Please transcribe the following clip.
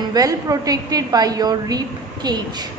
Well protected by your rib cage.